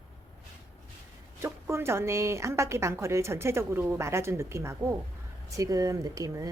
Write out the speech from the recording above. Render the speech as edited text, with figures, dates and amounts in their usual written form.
조금 전에 한 바퀴 반컬을 전체적으로 말아준 느낌하고 지금 느낌은